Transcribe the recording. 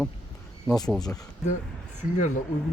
Nasıl olacak? Bir de süngerle.